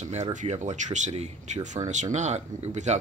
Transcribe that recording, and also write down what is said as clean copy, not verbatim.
Matter if you have electricity to your furnace or not. Without